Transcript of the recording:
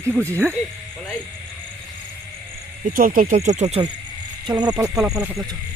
কি করছিস? হ্যাঁ, এই চল চল চল চল চল চল চল, আমরা পালা পালা পালা পালা চল।